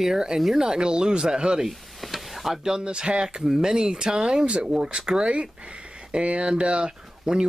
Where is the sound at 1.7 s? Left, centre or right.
Centre.